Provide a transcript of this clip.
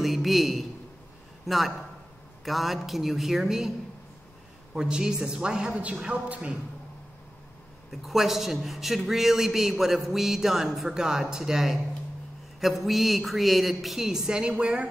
Be not, God, can you hear me? Or Jesus, why haven't you helped me? The question should really be, what have we done for God today? Have we created peace anywhere?